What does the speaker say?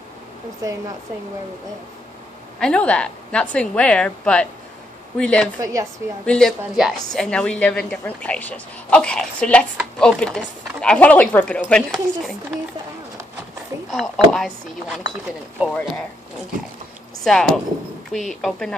I'm saying not saying where we live. I know that. Not saying where, but we live. But yes, we are. We live, buddies. Yes, and now we live in different places. Okay, so let's open this. I want to like rip it open. You can just squeeze it out. See? Oh, I see. You want to keep it in order. Okay. So we open up.